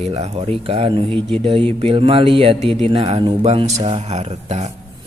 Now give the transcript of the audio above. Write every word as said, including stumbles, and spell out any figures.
Ahori ka anu hiji deui fil maliyati dina anu bangsa harta.